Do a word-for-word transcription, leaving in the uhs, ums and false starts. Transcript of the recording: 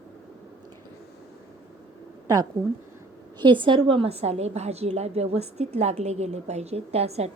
टाकून हे सर्व मसाले भाजीला व्यवस्थित लागले गेले पाहिजे, त्यासाठी.